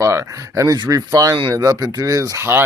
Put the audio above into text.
fire, and he's refining it up into his high.